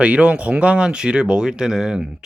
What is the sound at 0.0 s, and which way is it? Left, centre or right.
Speech, right.